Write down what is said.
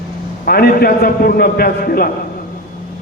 आणि त्याचा पूर्ण अभ्यास केला.